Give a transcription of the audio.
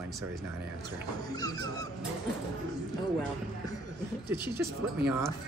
So he's not answering. Oh, well. Did she just flip me off?